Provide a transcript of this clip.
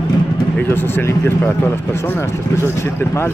Ellos hacen limpias para todas las personas que se sienten mal.